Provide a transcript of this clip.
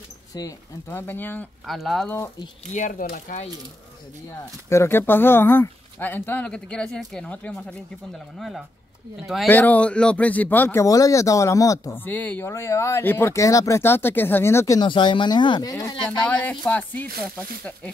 Sí, entonces venían al lado izquierdo de la calle. Sería... ¿Pero qué pasó? Ajá. Ah, entonces lo que te quiero decir es que nosotros íbamos a salir tipo de la Manuela. Entonces pero lo principal, que vos le habías dado la moto. Sí, yo lo llevaba. ¿Y por qué se la prestaste que sabiendo que no sabe manejar? Es que andaba despacito, despacito. Es